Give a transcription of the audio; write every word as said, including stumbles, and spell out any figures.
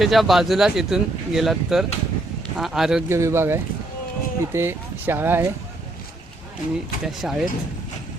त्याच्या बाजूलाच इथून गेलात तर हा आरोग्य विभाग आहे. इथे शाळा आहे आणि त्या शाळेत.